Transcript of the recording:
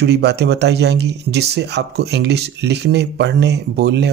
जुड़ी बातें बताई जाएंगी, जिससे आपको इंग्लिश लिखने, पढ़ने, बोलने।